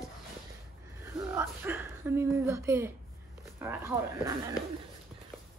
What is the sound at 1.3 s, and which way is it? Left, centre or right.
Speech, centre.